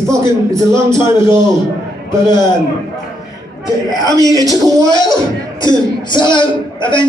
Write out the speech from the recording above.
Fucking, it's a long time ago, but I mean, it took a while to sell out.